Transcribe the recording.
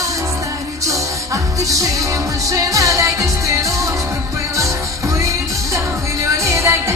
Старичок, ах ты ши машина, да где ж ты ночь пропила? Ой, да, ой, люли, да где.